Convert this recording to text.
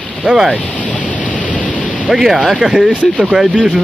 Davai. Pagaid, ai, ka jisai такой обиженный.